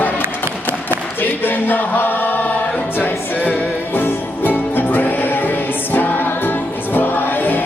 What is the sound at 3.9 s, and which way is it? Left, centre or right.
Music, left.